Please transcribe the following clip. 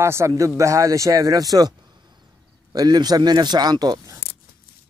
خاصة مدبة هذا شايف نفسه اللي مسمي نفسه عنطوط.